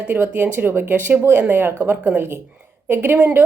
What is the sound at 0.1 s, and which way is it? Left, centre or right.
A woman's voice, right.